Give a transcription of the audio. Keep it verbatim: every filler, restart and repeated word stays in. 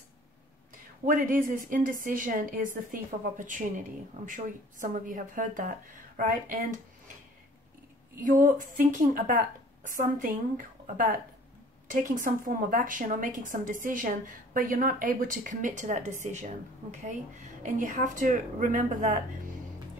What it is, is indecision is the thief of opportunity. I'm sure some of you have heard that, right? And you're thinking about something, about taking some form of action or making some decision, but you're not able to commit to that decision, okay? And you have to remember that.